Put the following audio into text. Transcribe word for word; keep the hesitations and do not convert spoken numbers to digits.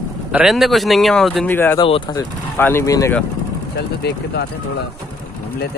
रहने कुछ नहीं है, वहाँ उस दिन भी गया था, वो था सिर्फ पानी पीने का। चल तो देख के तो आते हैं, थोड़ा घूम लेते।